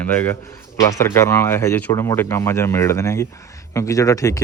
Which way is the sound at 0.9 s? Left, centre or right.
Centre.